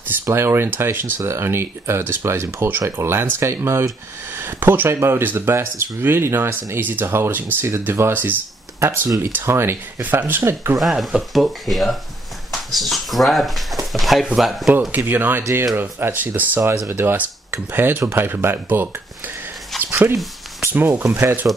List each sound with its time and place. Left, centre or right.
0.2 s speech: right
10.8 s speech: centre
14.9 s speech: right
16.7 s speech: right
17.0 s speech: right
19.7 s a sound: centre
20.6 s speech: right